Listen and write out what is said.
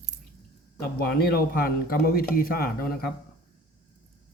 ตับหวานนี่เราผ่านกรรมวิธีสะอาดแล้วนะครับ